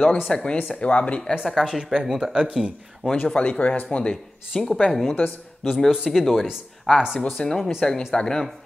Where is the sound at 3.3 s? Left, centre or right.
Left.